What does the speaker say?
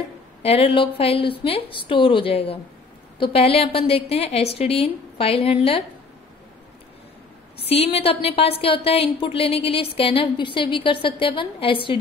Error log file उसमें store हो जाएगा। तो पहले अपन देखते हैं stdin file handler. सी में तो अपने पास क्या होता है, इनपुट लेने के लिए स्कैनर से भी कर सकते हैं अपन,